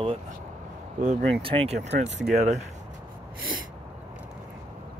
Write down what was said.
But we'll bring Tank and Prince together.